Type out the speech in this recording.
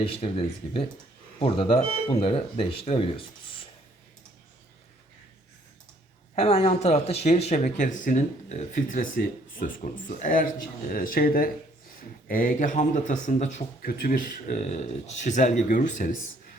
Değiştirdiğiniz gibi burada da bunları değiştirebiliyorsunuz. Hemen yan tarafta şehir şebekesinin filtresi söz konusu. Eğer şeyde EEG ham datasında çok kötü bir çizelge görürseniz.